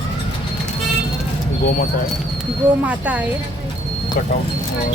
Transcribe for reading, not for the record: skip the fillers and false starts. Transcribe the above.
गोमाता आहे. गोमाता आहे. कटआउट.